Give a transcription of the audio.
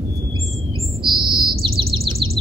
(no speech)